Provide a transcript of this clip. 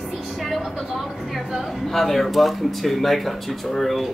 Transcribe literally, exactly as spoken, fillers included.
See Shadow of the Law with Claire Bow. Hi there, welcome to makeup tutorial.